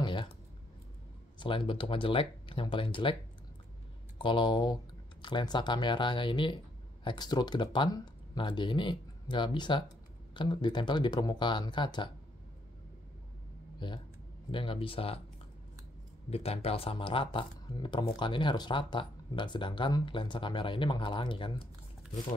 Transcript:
Ya. Selain bentuknya jelek, yang paling jelek, kalau lensa kameranya ini extrude ke depan, nah dia ini nggak bisa, kan ditempel di permukaan kaca, ya, dia nggak bisa ditempel sama rata. Permukaan ini harus rata, dan sedangkan lensa kamera ini menghalangi kan. Jadi kalau